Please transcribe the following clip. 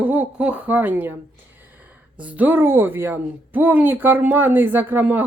Кохання, здоров'я, повні кармани і закрома.